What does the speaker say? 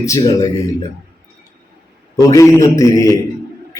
കളയുകയില്ല. പുകയുന്ന തിരിയെ.